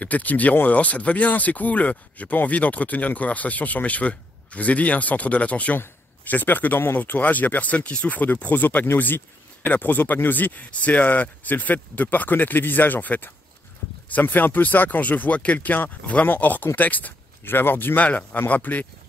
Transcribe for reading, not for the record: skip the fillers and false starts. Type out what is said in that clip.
Et peut-être qu'ils me diront, oh, ça te va bien, c'est cool. J'ai pas envie d'entretenir une conversation sur mes cheveux. Je vous ai dit, hein, centre de l'attention. J'espère que dans mon entourage, il y a personne qui souffre de prosopagnosie. Et la prosopagnosie, c'est le fait de pas reconnaître les visages, en fait. Ça me fait un peu ça quand je vois quelqu'un vraiment hors contexte. Je vais avoir du mal à me rappeler.